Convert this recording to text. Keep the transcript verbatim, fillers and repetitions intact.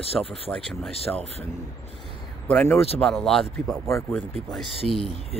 Self-reflection myself, and what I notice about a lot of the people I work with and people I see.